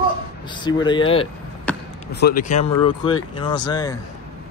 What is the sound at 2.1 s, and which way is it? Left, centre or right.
Speech, left.